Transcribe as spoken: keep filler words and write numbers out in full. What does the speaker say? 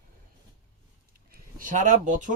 সারা বছর।